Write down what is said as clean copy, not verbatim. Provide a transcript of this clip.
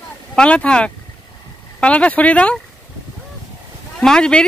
পালা থাক, পালাটা সরিয়ে দাও, মাছ বেরিয়ে।